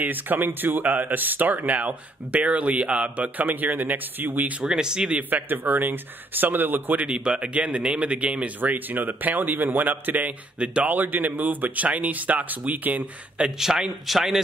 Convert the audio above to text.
Is coming to a start now, barely, but coming here in the next few weeks. We're going to see the effect of earnings, some of the liquidity, but again, the name of the game is rates. You know, the pound even went up today. The dollar didn't move, but Chinese stocks weakened. China's